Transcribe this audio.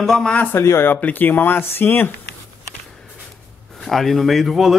A massa ali, ó, eu apliquei uma massinha ali no meio do volante.